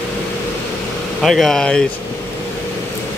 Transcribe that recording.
Hi guys.